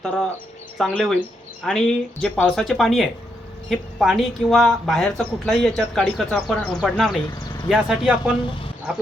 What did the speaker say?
तर चांगले होईल. आणि जे पावसाचे पाणी आहे, हे पाणी किंवा बाहेरचा कुठलाही याच्यात काडी कचरा पण पडणार नाही, यासाठी आपण आपला.